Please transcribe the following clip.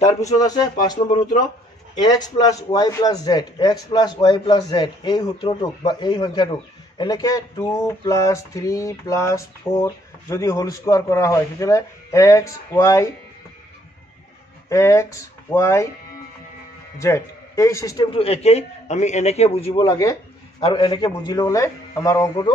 তাৰপিছত আছে 5 নম্বৰ সূত্ৰ, x plus y plus z, x plus y plus z। এই সূত্ৰটোক বা এই সংখ্যাটোক এনেকৈ 2 plus 3 plus 4 যদি হোল স্কোৱাৰ কৰা হয়, তেতিয়াহ'লে x y x y z, এই চিষ্টেমটো একেই। আমি এনেকৈ বুজিব লাগে আৰু এনেকৈ বুজি ল'লে আমাৰ অংকটো।